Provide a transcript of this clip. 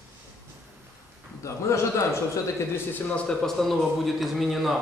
Да, мы ожидаем, что все-таки 217 постанова будет изменена.